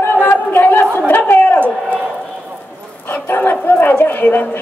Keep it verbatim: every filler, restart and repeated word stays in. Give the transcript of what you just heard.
मारून घ्यायला सुद्धा तयार आहोत. आता मात्र राजा हैराण झाला.